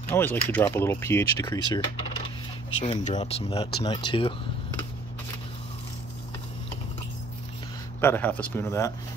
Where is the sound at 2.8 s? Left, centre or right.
Left.